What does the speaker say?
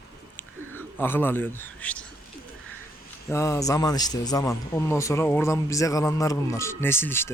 Akıl alıyordu işte. Ya zaman işte zaman. Ondan sonra oradan bize kalanlar bunlar. Nesil işte.